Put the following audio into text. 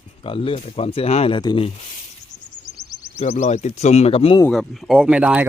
ก็เลือดแต่ความเสียหายแล้วทีนี้ เกือบลอยติดซุ่มไปกับหมู่ครับออกไม่ได้ครับ